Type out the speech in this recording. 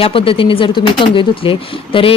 या पद्धतीने जर तुम्ही कंगवे धुतले तर.